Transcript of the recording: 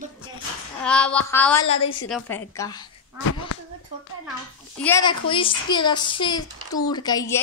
हाँ, वो हवा ला रही सिर्फ है का। हाँ, वो तो छोटा ना। ये देखो, इसकी रस्सी टूट गई है।